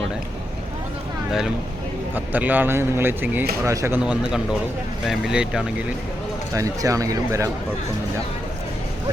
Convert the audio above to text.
ഇവിടെ. എന്തായാലും ഖത്തറിലാണ് നിങ്ങൾ വെച്ചെങ്കിൽ പ്രാവശ്യമൊക്കെ ഒന്ന് വന്ന് കണ്ടോളൂ. ഫാമിലി ആയിട്ടാണെങ്കിലും തനിച്ചാണെങ്കിലും വരാം, കുഴപ്പമൊന്നുമില്ല.